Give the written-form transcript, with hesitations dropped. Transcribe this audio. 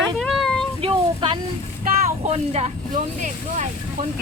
อยู่กัน 9 คนจ้ะรวมเด็กด้วยคน